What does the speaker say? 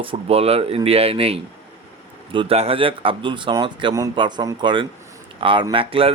Footballer ইন্ডিয়ায় নেই। তো দেখা যাক আব্দুল সামাদ কেমন পারফর্ম করেন। আর।